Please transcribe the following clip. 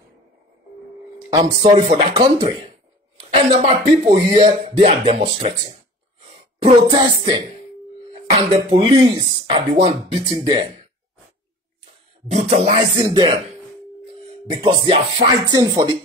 I'm sorry for that country. And my people here, they are demonstrating, protesting, and the police are the one beating them, brutalizing them, because they are fighting for the